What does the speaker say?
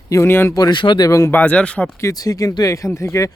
Union পরিষদ এবং বাজার সব কিছুই কিন্তু এখান থেকে।